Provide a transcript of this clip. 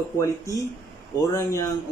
Kualiti, orang yang